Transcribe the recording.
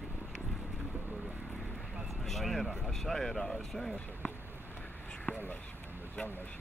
Așa era, așa era, așa era. Școala și mai mergeam la.